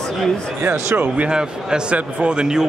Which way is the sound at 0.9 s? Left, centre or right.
Right.